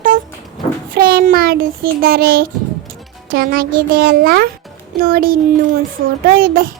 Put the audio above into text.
Frame ಮಾಡಿಸಿದ್ದಾರೆ. ಚೆನ್ನಾಗಿದೆ ಅಲ್ಲ? ನೋಡಿ, ಇನ್ನೂ ಒಂದು ಫೋಟೋ ಇದೆ.